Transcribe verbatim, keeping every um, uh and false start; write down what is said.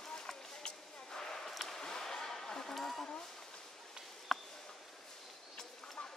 ទៅរទៅរ។